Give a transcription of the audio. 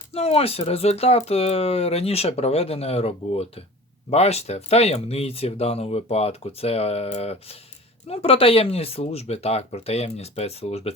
Ну ось результат раніше проведеної роботи. Бачите, в таємниці в даному випадку. Це ну, про таємні служби, так, про таємні спецслужби.